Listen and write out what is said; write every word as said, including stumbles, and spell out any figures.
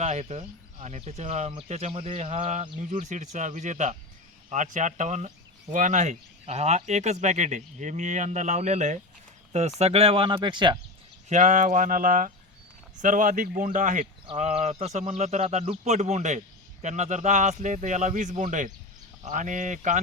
आहेत आणि त्याच्या मग त्याच्यामध्ये हा न्यूजूड सीड्सचा विजेता आठशे अठ्ठावन्न वाण आहे. हा एकच पॅकेट आहे, हे मी यंदा लावलेलं आहे. तर सगळ्या वाणापेक्षा ह्या वाणाला सर्वाधिक बोंड आहेत. अं, तसं म्हणलं तर आता दुप्पट बोंड आहेत. त्यांना जर दहा असले तर याला वीस बोंड आहेत आणि कांदे.